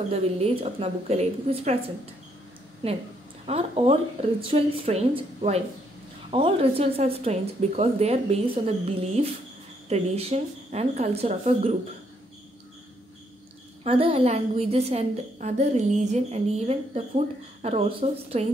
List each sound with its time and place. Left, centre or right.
0.1 s a woman's voice: right
3.4 s a woman's voice: right
13.8 s a woman's voice: right